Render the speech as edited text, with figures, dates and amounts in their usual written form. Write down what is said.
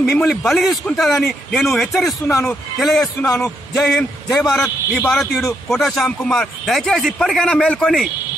మిమ్మల్ని బలి తీసుకుంటుందని నేను హెచ్చరిస్తున్నాను, తెలియజేస్తున్నాను. జై హింద్, జై భారత్. మీ భారతీయుడు కోట శ్యామ్ కుమార్. దయచేసి ఇప్పటికైనా మేల్కొని.